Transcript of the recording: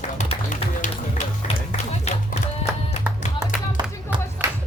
Dziękujemy serdecznie. Słuchajcie, ale chciałam podziękować też.